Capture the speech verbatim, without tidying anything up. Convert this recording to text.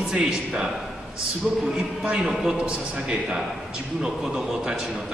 犠牲した、すごくいっぱいのことを捧げた自分の子供たちの。